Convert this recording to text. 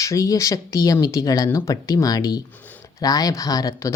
ರಾಷ್ಟ್ರೀಯ ಶಕ್ತಿಯ ಮಿತಿಗಳನ್ನು ಪಟ್ಟಿ ಮಾಡಿ. ರಾಯಭಾರತ್ವದ.